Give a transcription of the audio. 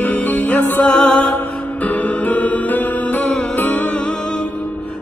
Biasa.